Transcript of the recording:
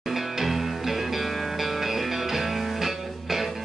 (no speech)